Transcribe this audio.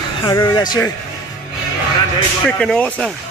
I agree with that shoe. Freaking awesome.